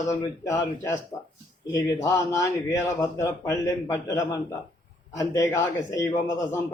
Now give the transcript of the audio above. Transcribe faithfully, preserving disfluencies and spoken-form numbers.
నృత్యాలు చేస్తారు. ఈ విధానాన్ని వీరభద్ర పళ్ళెం పట్టడం అంటారు. అంతేకాక శైవమత.